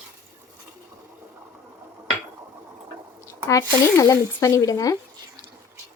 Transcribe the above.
Add பண்ணி நல்லா mix பண்ணி விடுங்க.